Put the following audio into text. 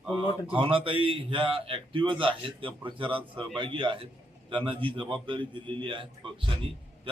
भावनाताई ह्या ॲक्टिव्हच आहेत, त्या प्रचारात सहभागी आहेत. त्यांना जी जबाबदारी दिलेली आहे पक्षाने त्या.